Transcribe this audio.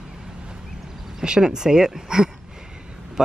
I shouldn't say it, but